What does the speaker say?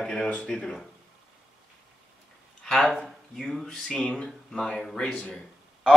Que lea los subtítulos. Have you seen my razor?